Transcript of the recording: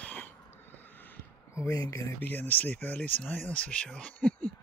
Well, we ain't going to be getting to sleep early tonight, that's for sure.